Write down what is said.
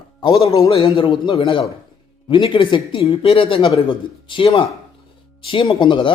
అవతల రూమ్లో ఏం జరుగుతుందో వినగలరు. వినికిడి శక్తి విపరీతంగా పెరుగుద్ది. చీమకు ఉంది కదా.